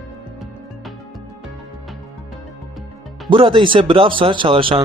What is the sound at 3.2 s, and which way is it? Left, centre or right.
Speech, centre.